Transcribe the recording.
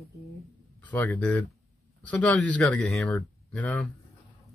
Dude. Fuck it, dude. Sometimes you just gotta get hammered, you know?